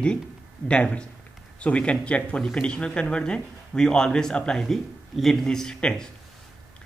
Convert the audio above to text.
The divergent. So we can check for the conditional convergence. We always apply the Leibniz test.